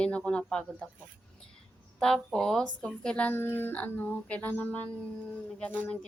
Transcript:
Ako napagod ako. Tapos, kung kailan, ano, kailan naman gano'n ang